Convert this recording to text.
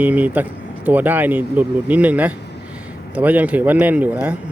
มีตัวได้นี่หลุดนิดนึงนะ แต่ว่ายังถือว่าแน่นอยู่นะ